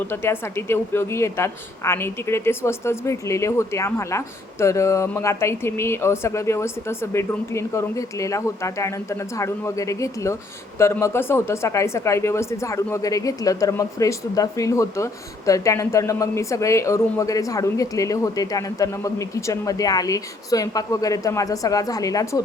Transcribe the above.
तर त्यासाठी ते उपयोगी येतात आणि तिकडे ते स्वस्तच भेटलेले होते आम्हाला. तर मग आता इथे मी सगळं व्यवस्थित असं बेडरूम क्लीन करून घेतलेला होता. त्यानंतर झाडून वगैरे घेतलं. तर मग कसं होतं, सकाळी सकाळी व्यवस्थित झाडून वगैरे घेतलं तर मग फ्रेशसुद्धा फील होतं. तर त्यानंतरनं मग मी सगळे रूम वगैरे झाडून घेतलेले होते. त्यानंतरनं मग मी किचनमध्ये आले. स्वयंपाक वगैरे तर माझा सगळा झालेलाच होता.